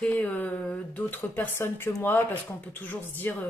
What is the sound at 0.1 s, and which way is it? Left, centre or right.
Speech, left.